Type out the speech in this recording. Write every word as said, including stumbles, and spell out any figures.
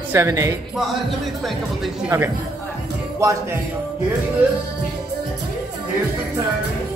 Seven, eight. Well, uh, let me explain a couple things to you. Okay. Watch, Daniel. Here's this. Here's the turn.